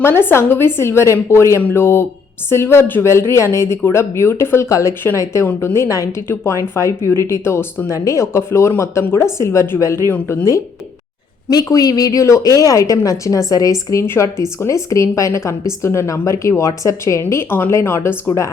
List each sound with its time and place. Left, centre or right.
0.0 s a woman's voice: left
7.9 s a woman's voice: left
11.4 s speech: left
14.0 s a woman's voice: left